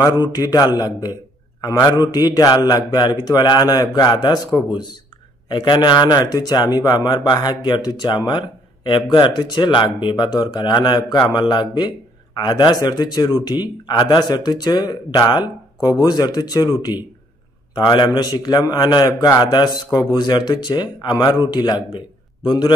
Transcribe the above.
আমার রুটি ডাল লাগবে। আমার রুটি ডাল লাগবে আরবিতে বলে আনা এবগা আদাস কবুজ। এখানে আনা অর্থ হচ্ছে আমি বা আমার, বা হাগ্গি অর্থ হচ্ছে আমার, এবগা অর্থ হচ্ছে লাগবে বা দরকার, আনা এবগা আমার লাগবে, আদাস অর্থ হচ্ছে রুটি, আদাস অর্থ হচ্ছে ডাল, কবুজ অর্থ হচ্ছে রুটি। তাহলে আমরা শিখলাম আনা এবগা আদাস কবুজ অর্থ হচ্ছে আমার রুটি লাগবে। বন্ধুরা।